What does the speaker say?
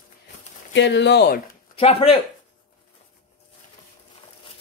Good Lord. Trapperoo!